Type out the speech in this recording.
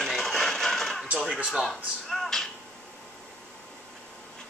Until he responds.